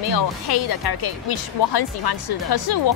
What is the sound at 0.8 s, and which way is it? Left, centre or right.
Speech, left.